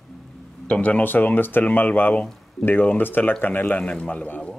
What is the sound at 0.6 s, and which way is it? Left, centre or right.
Speech, left.